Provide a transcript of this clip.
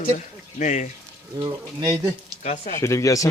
Neyi? Neydi? Kasa. Şöyle bir gelsen.